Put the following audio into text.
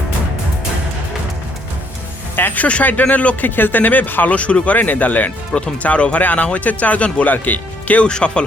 160 রানের লক্ষ্যে খেলতে নেমে ভালো শুরু করে নেদারল্যান্ড। প্রথম 4 ওভারে আনা হয়েছে 4 জন বোলারকে, কেউ সফল।